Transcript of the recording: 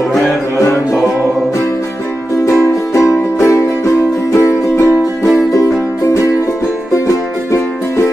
Forevermore.